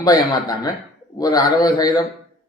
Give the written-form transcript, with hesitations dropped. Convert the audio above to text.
ரொம்ப ஏமாற்றாமல் ஒரு 60%